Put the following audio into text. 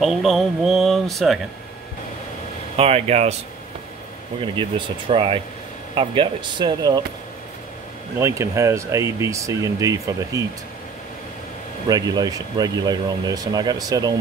Hold on one second. All right, guys, we're gonna give this a try. I've got it set up. Lincoln has A, B, C, and D for the heat regulator on this, and I got it set on